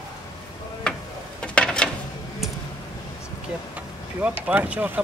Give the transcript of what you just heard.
Isso aqui é a pior parte, é o acabamento.